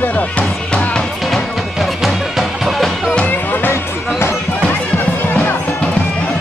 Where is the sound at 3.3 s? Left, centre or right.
Left.